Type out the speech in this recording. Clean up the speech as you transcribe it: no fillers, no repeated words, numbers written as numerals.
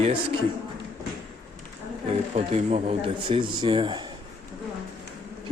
Sobieski podejmował decyzję.